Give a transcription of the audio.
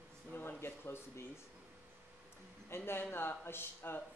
You don't want to get close to these. And then a